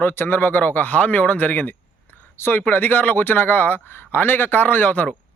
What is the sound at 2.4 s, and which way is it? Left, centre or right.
Speech, left.